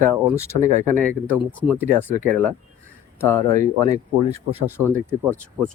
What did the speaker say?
আনুষ্ঠানিক, এখানে কিন্তু মুখ্যমন্ত্রী আসবে কেরালা, তার ওই অনেক পুলিশ প্রশাসন দেখতে পাচ্ছ প্রচুর।